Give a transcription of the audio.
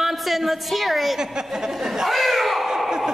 Johnson, let's hear it.